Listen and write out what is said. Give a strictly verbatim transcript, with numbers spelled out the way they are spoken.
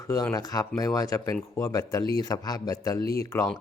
เครื่องนะครับ ไม่ว่าจะเป็นขั้วแบตเตอรี่ สภาพแบตเตอรี่กรอง